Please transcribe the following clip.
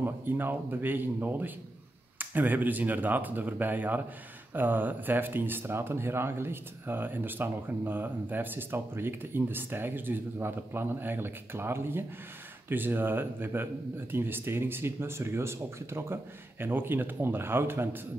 Inhaalbeweging nodig. En we hebben dus inderdaad de voorbije jaren 15 straten heraangelegd. En er staan nog een vijf, zestal projecten in de steigers, dus waar de plannen eigenlijk klaar liggen. Dus we hebben het investeringsritme serieus opgetrokken. En ook in het onderhoud, want